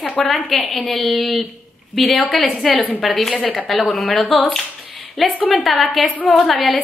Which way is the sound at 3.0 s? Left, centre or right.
Centre.